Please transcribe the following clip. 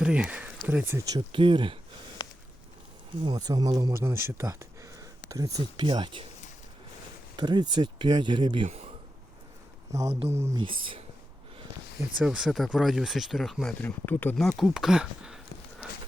3, 34. Ну, цього мало можна не считати. 35. 35 грибів на одному місці. І це все так в радіусі 4 метрів. Тут одна купка.